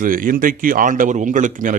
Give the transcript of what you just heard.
இன்றைக்கு ஆண்டவர் உங்களுக்கும்.